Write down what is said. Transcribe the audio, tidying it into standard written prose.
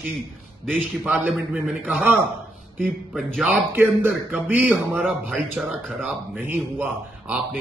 देश की पार्लियामेंट में मैंने कहा कि पंजाब के अंदर कभी हमारा भाईचारा खराब नहीं हुआ। आपने।